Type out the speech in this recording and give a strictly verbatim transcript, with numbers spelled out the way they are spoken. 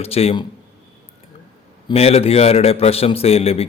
ഉയർച്ചയും മേലധികാരിയുടെ പ്രശംസയും ലഭിക്കും.